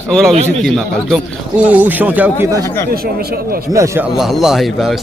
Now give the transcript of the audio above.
وراه يزيد كيما قال لكم. وال champ تاعو كيفاش؟ ما شاء الله. ما شاء الله، الله يبارك.